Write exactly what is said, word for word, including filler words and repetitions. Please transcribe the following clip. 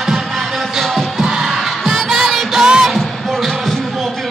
Nanaligoy.